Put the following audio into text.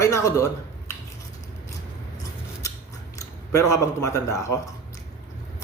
Okay na ako doon. Pero habang tumatanda ako,